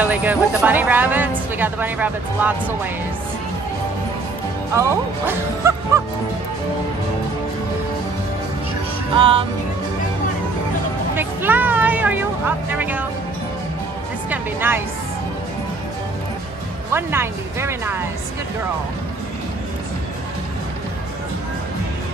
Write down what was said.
Really good with the bunny rabbits. We got the bunny rabbits lots of ways. Oh. McFly, are you up? There we go. This is gonna be nice. 190, very nice. Good girl.